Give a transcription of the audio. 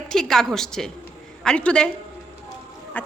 ঠিক গা ঘষছে। আর একটু দে।